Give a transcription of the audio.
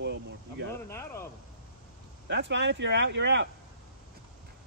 Oil more. You got it. I'm running out of them. That's fine. If you're out, you're out.